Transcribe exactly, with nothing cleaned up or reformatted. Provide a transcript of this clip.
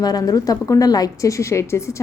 వారందరూ తప్పకుండా లైక్ చేసి, షేర్ చేసి.